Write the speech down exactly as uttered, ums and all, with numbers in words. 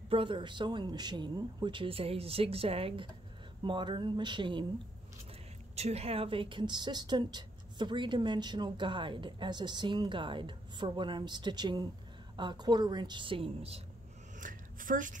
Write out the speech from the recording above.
Brother sewing machine, which is a zigzag modern machine, to have a consistent three-dimensional guide as a seam guide for when I'm stitching uh, quarter inch seams. First